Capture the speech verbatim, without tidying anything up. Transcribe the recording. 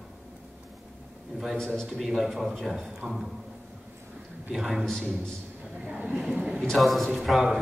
Invites us to be like Father Jeff, humble, behind the scenes. He tells us he's proud of